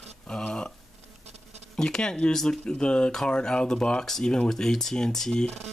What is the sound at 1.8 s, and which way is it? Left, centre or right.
Speech, centre.